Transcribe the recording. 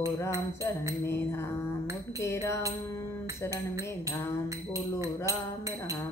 राम शरण में धाम, उनके राम शरण में धाम, बोलो राम राम।